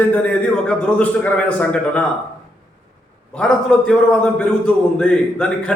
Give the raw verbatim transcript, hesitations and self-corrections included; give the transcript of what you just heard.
అనేది ఒక దురదృష్టకరమైన సంఘటన. భారత్లో తీవ్రవాదం పెరుగుతూ ఉంది, దాన్ని.